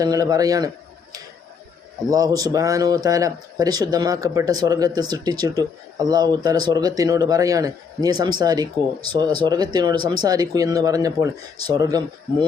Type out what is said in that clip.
തങ്ങൾ പറയാണ്, അള്ളാഹു സുബ്ഹാനഹു വതആല പരിശുദ്ധമാക്കപ്പെട്ട സ്വർഗത്തെ സൃഷ്ടിച്ചിട്ടു. അള്ളാഹു തആല സ്വർഗത്തിനോട് പറയാണ്, നീ സംസാരിക്കൂ, സ്വർഗത്തിനോട് സംസാരിക്കൂ എന്ന് പറഞ്ഞപ്പോൾ സ്വർഗം.